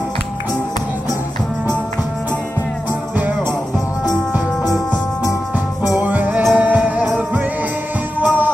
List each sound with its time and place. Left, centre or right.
5.9 s music: centre
8.2 s music: right